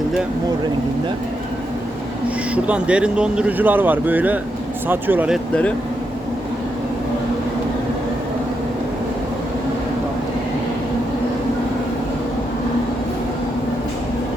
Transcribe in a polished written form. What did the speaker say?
Mor renginde. Şuradan derin dondurucular var, böyle satıyorlar etleri.